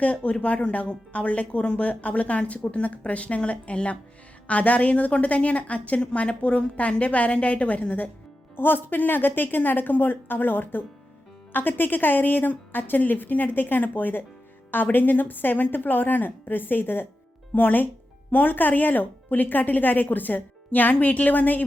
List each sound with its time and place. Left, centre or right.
0.0 s speech: left
8.5 s a woman's voice: left